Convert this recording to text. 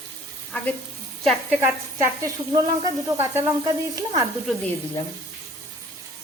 আগে চারটে শুকনো লঙ্কা, দুটো কাঁচা লঙ্কা দিয়েছিলাম, আর দুটো দিয়ে দিলাম।